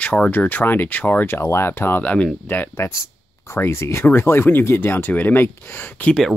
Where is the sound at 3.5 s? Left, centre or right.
Left.